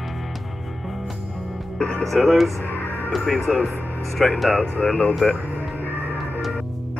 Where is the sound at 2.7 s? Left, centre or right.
Left.